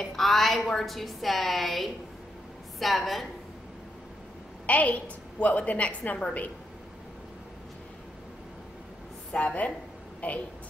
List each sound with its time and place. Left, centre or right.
0.0 s a woman's voice: centre
4.6 s a woman's voice: left
9.3 s a woman's voice: left